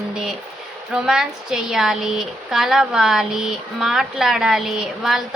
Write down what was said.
Romance చెయ్యాలి, కలవాలి, మాట్లాడాలి, వాళ్ళతో.